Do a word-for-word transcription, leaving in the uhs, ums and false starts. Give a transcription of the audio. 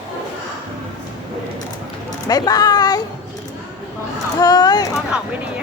บ๊ายบาย เฮ้ย ข้อเข่าไม่ดี